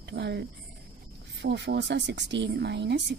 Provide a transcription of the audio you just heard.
12. 4 4s are 16 minus.